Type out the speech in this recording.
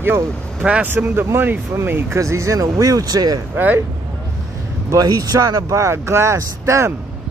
Yo, pass him the money for me, because he's in a wheelchair, right? But he's trying to buy a glass stem.